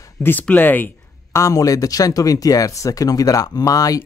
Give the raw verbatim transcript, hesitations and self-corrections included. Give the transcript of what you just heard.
Display AMOLED centoventi hertz che non vi darà mai.